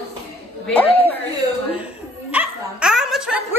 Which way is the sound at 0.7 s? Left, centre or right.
Centre.